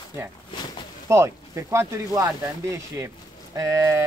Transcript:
Niente. Poi per quanto riguarda invece